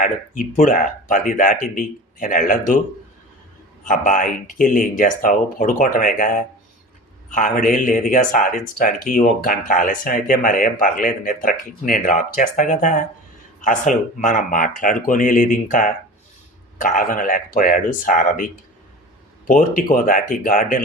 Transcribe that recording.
ఇప్పుడా? 10 దాటింది, నేను వెళ్ళొద్దు. అబ్బా, ఇంటికి వెళ్ళి ఏం చేస్తావు, పడుకోవటమేగా. ఆవిడేం లేదుగా సాధించడానికి. ఒక గంట ఆలస్యం అయితే మరేం పర్లేదు నిద్రకి, నేను డ్రాప్ చేస్తా కదా. అసలు మనం మాట్లాడుకోనే లేదు ఇంకా. కాదనలేకపోయాడు సారథి. పోర్టికో దాటి గార్డెన్.